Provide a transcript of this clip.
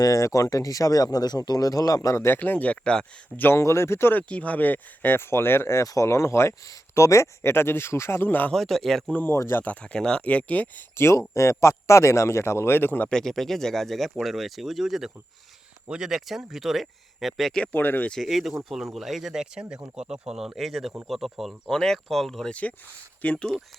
Content হিসাবে আপনাদের সঙ্গে তুলে ধরলাম। আপনারা দেখলেন যে একটা জঙ্গলের ভিতরে কিভাবে ফলের ফলন হয়। তবে এটা যদি সুস্বাদু না হয় তো এর কোনো মর্যাদা থাকে না, একে কেউ পাত্তা দেয় না। আমি যেটা বলবো, এই দেখুন না, পেকে পেকে জায়গায় জায়গায় পড়ে রয়েছে। ওই যে দেখুন, ওই যে দেখছেন ভিতরে পেকে পড়ে রয়েছে। এই দেখুন ফলনগুলো, এই যে দেখছেন, দেখুন কত ফলন, এই যে দেখুন কত ফল, অনেক ফল ধরেছে কিন্তু।